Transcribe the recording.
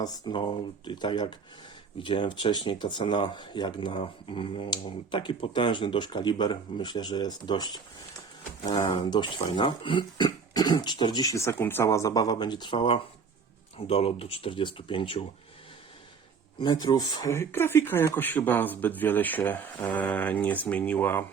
No i tak jak widziałem wcześniej, ta cena jak na taki potężny dość kaliber, myślę, że jest dość fajna. 40 sekund cała zabawa będzie trwała. Dolot do 45 metrów. Grafika jakoś chyba zbyt wiele się nie zmieniła.